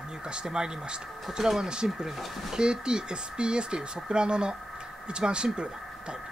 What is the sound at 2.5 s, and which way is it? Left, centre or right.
Speech, right.